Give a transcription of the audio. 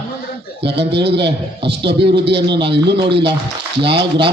ಯಾಕಂತ ಹೇಳಿದ್ರೆ ಅಷ್ಟು ಅಭಿವೃದ್ಧಿಯನ್ನು ನಾನು ಎಲ್ಲೂ ನೋಡಿಲ್ಲ ಯಾವ ಗ್ರಾಮ.